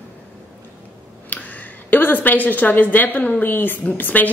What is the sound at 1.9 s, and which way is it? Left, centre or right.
A woman's voice, left.